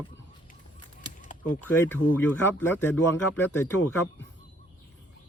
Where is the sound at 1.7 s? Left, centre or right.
Centre.